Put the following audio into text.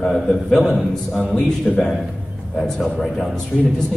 The Villains Unleashed event that's held right down the street at Disney.